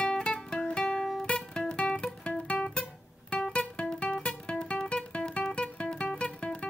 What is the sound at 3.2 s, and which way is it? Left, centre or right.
Guitar, centre.